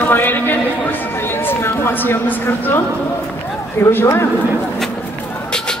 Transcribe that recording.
Irgi pasidalinsime emocijomis kartu. Tai važiuojam.